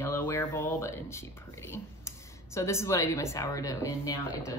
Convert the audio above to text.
Yellowware bowl, but isn't she pretty? So this is what I do my sourdough in now. It